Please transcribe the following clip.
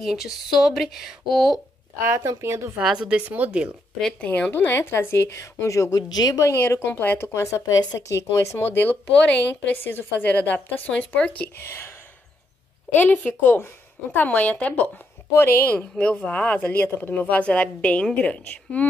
Seguinte, sobre a tampinha do vaso desse modelo. Pretendo, né, trazer um jogo de banheiro completo com essa peça aqui, com esse modelo, porém, preciso fazer adaptações, porque ele ficou um tamanho até bom. Porém, meu vaso ali, a tampa do meu vaso, ela é bem grande.